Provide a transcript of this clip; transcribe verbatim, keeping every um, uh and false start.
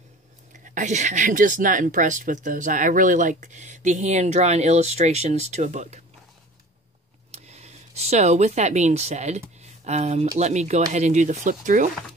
I, I'm just not impressed with those. I, I really like the hand-drawn illustrations to a book. So, with that being said, um, let me go ahead and do the flip through.